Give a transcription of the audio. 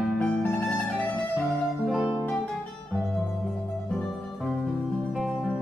(no speech)